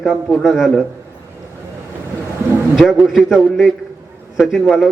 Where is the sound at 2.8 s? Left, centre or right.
Centre.